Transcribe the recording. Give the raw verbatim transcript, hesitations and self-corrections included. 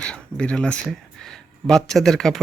বিড়াল আছে, বাচ্চাদের কাপড়।